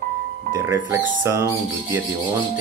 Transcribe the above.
De reflexão do dia de ontem.